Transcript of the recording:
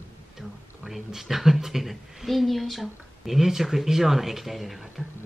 とオレンジとみたいな。離乳食。離乳食以上の液体じゃなかった？